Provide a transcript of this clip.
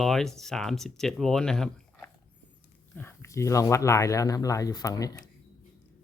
137 โวลต์นะครับ เมื่อกี้ลองวัดลายแล้วนะครับลายอยู่ฝั่งนี้